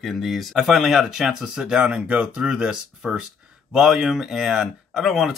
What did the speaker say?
In these, I finally had a chance to sit down and go through this first volume, and I don't want to